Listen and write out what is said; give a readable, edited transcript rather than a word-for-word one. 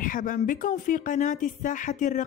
مرحبا بكم في قناة الساحة.